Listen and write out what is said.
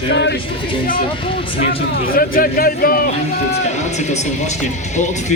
Z mieczem Przeczekaj go! Tacy to są właśnie.